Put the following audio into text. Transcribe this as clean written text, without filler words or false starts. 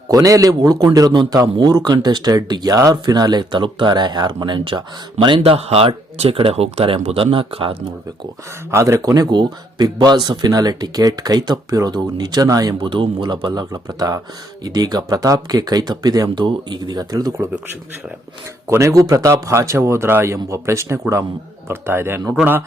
ಕೊನೆಯಲ್ಲಿ ಉಳ್ಕೊಂಡಿರೋದಂಥ ಮೂರು ಕಂಟೆಸ್ಟೆಂಟ್ ಯಾರು ಫಿನಾಲೆ ತಲುಪ್ತಾರೆ, ಯಾರು ಮನೆಯಿಂದ ಆಚೆ ಕಡೆ ಹೋಗ್ತಾರೆ ಎಂಬುದನ್ನು ಕಾದು ನೋಡಬೇಕು. ಆದರೆ ಕೊನೆಗೂ big boss finale ticket ಕೈ ತಪ್ಪಿರೋದು ನಿಜನಾ ಎಂಬುದು ಮೂಲ ಬಲ್ಲಗಳ ಇದೀಗ ಪ್ರತಾಪ್ಗೆ ಕೈ ತಪ್ಪಿದೆ ಎಂದು ಇದೀಗ ತಿಳಿದುಕೊಳ್ಬೇಕು ಶಿಕ್ಷಕರೇ. ಕೊನೆಗೂ ಪ್ರತಾಪ್ ಆಚೆ ಹೋದ್ರ ಎಂಬ ಪ್ರಶ್ನೆ ಕೂಡ ಬರ್ತಾ ಇದೆ. ನೋಡೋಣ.